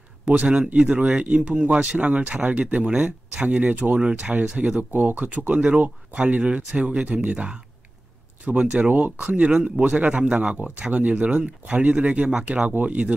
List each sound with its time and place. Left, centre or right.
0.2 s speech: right
9.5 s speech: centre
9.8 s speech: right